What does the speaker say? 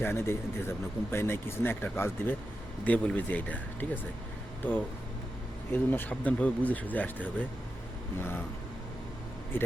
আনে দিয়ে যাবে না, কোম্পানি নাই কিছু না, একটা কাজ দিবে, দিয়ে বলবে যে এইটা ঠিক আছে। তো এই জন্য সাবধানভাবে বুঝে সুঝে আসতে হবে। এটা।